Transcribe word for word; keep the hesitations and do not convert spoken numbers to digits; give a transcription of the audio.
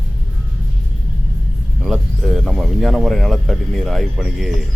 நில நம்ம விஞ்ஞான முறை நிலத்தடி நீர் ஆய்வு பணிக்கு.